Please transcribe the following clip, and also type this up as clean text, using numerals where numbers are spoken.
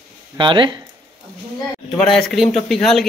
अरे तुम्हारा आइसक्रीम तो पिघल गया।